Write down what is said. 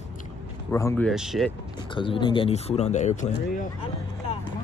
We're hungry as shit because we didn't get any food on the airplane.